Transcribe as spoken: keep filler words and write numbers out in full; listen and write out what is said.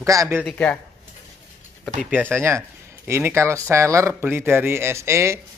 Buka, ambil tiga. Seperti biasanya. Ini kalau seller beli dari S E.